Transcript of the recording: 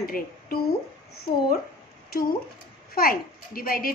2425 divided.